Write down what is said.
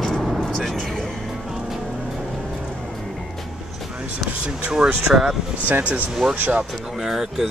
Nice, interesting tourist trap. Santa's workshop in America.